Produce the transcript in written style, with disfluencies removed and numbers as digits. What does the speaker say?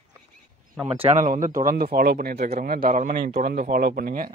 நம்ம சேனலை வந்து தொடர்ந்து ஃபாலோ பண்ணிகிட்டு இருக்கிறவங்க தாராளமாக நீங்கள் தொடர்ந்து ஃபாலோ பண்ணுங்க.